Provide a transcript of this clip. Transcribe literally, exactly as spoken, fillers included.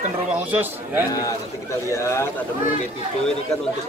Rumah khusus. Ya, nanti kita lihat ada berbagai tipe, ini kan untuk